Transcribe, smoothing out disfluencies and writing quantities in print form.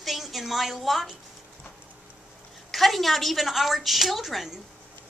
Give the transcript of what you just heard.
Thing in my life. Cutting out even our children.